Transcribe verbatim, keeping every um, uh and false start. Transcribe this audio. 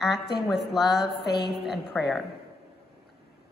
Acting with love, faith, and prayer.